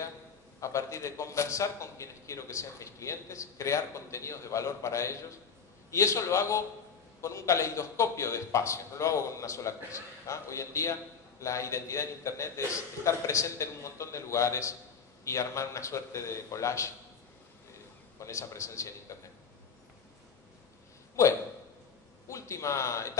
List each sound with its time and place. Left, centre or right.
0.6 s a man's voice: left
18.2 s a man's voice: left
22.3 s a man's voice: left